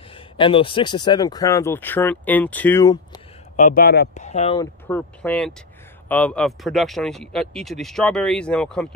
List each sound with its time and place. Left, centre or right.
0.1 s speech: left
3.5 s speech: left
4.6 s speech: centre